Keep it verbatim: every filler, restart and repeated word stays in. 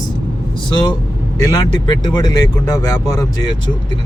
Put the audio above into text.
So ఎలాంటి పెట్టుబడి లేకుండా వ్యాపారం చేయొచ్చు. దీన్ని.